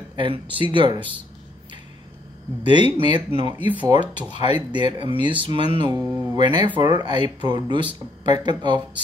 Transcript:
and cigars. They made no effort to hide their amusement whenever I produced a packet of